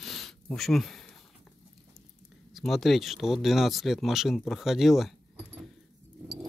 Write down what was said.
В общем, смотрите, что вот 12 лет машина проходила.